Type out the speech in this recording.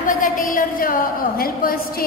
બધા Taylor helpers છે.